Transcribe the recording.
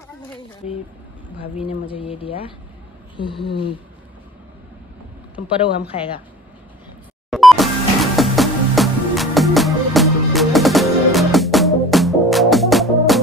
अभी भाभी ने मुझे ये दिया। तुम पढ़ो, हम खाएगा।